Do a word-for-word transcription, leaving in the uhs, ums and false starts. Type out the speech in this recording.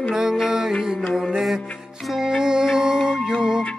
長いのね。そうよ。